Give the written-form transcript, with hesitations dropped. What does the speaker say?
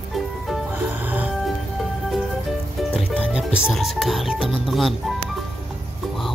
Wah, keretanya besar sekali teman-teman. Wow.